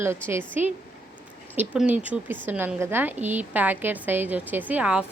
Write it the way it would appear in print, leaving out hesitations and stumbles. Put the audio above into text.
వచ్చేసి ఇప్పుడు నేను చూపిస్తున్నాను కదా, ఈ ప్యాకెట్ సైజ్ వచ్చేసి హాఫ్.